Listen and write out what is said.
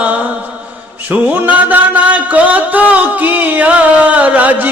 সোনা দানা কত কি আর।